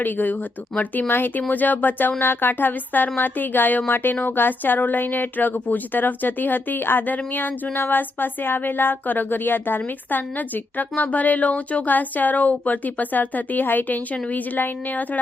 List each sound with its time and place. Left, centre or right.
0.0 s speech: left